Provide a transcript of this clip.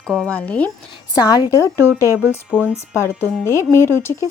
కోవాలి. Salt 2 table spoons పడుతుంది. మీ రుచికి.